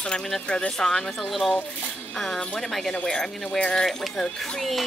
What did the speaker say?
And I'm going to throw this on with a little, what am I going to wear? I'm going to wear it with a cream.